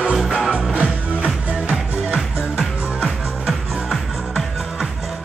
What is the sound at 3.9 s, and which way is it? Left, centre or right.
Music, centre.